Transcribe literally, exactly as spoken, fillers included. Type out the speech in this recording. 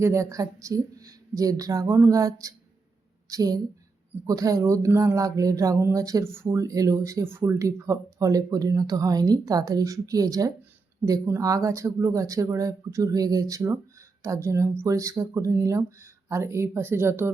দেখাচ্ছি যে ড্রাগন গাছের কোথায় রোদ না লাগলে ড্রাগন গাছের ফুল এলো, সে ফুলটি ফলে পরিণত হয়নি, তাড়াতাড়ি শুকিয়ে যায়। দেখুন, আগাছাগুলো গাছের গোড়ায় প্রচুর হয়ে গেছিলো, তার জন্য আমি পরিষ্কার করে নিলাম। আর এই পাশে যত।